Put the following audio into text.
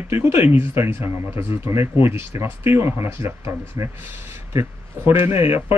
ということで水谷さんがまたずっとね、抗議してますっていうような話だったんですね。で、これね、やっぱ